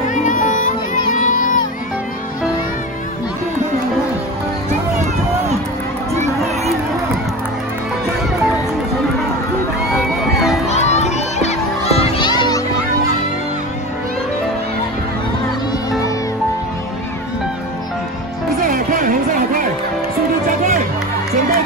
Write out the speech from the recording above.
红色好快，红色好快，速度加快，准备。